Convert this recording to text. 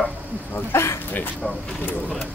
إيه.